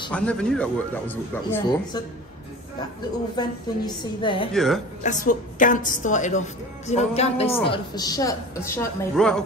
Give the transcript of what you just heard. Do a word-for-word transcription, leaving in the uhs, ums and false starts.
I never knew that what that was that was for. yeah, So that little vent thing you see there. Yeah. That's what Gant started off. You know, oh. Gant, they started off a shirt, a shirt maker. Right.